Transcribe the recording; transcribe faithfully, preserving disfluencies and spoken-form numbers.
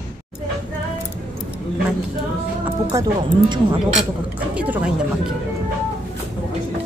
마키. 아보카도가 엄청 아보카도가 크게 들어가 있는 마키.